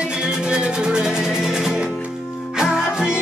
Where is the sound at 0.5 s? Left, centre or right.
Centre.